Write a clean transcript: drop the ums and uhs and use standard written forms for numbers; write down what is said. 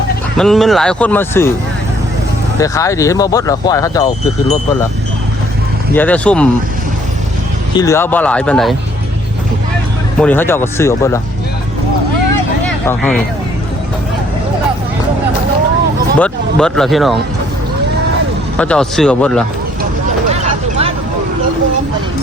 มันหลายคนมาซื้อ แต่ขายดี เห็นบ่ เบิดละ ควายเขาเจ้าเอาไปขึ้นรถเบิดละ เหลือแต่ซุมที่เหลือบ่หลายปานใด หมู่นี้เขาเจ้าก็ซื้อเอาเบิดละ ฟังทางนี้ เบิด เบิดละพี่น้อง เขาเจ้าซื้อเอาเบิดละ